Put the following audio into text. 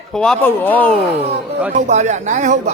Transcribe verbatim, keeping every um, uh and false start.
ဖွားပုတ်အိုး ဟုတ်ပါဗျနိုင်ဟုတ်ပါ။